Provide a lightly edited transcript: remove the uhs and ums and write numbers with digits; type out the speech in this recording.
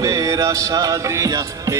আশা দিয়া।